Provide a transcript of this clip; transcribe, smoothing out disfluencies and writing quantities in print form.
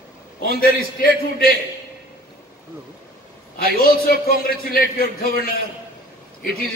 On their Statehood Day, I also congratulate your governor. It is